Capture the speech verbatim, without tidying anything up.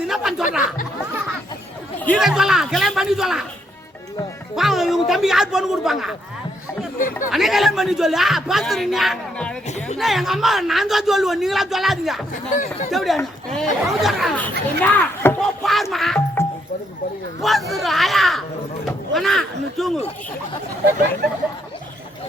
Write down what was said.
என்ன பண்ண சொல்றான்? நீ தான் சொல்லலாம், கல்யாணம் பண்ணி சொல்லலாம். பாவம், இவங்க தம்பி யார் பொண்ணு கொடுப்பாங்க? அண்ணே கல்யாணம் பண்ணி சொல்லு. பாத்துறீங்க என்ன? எங்க அம்மா நான் தான் சொல்லுவேன், நீங்களா சொல்லாதீங்க. எப்படி அண்ணா அவங்க சொல்றாங்க? என்ன போ பாருமா, போசுற ஆயா அண்ணா நீ தூங்கு.